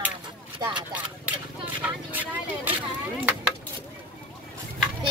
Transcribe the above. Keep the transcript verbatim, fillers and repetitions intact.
จ้าจ้า ร้านนี้ได้เลยนะคะ